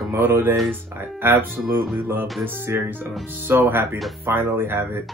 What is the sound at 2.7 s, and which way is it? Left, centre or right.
Speech, right.